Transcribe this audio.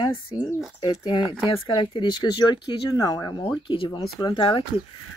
Assim, tem as características de orquídea, não, é uma orquídea, vamos plantar ela aqui.